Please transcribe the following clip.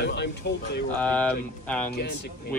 And we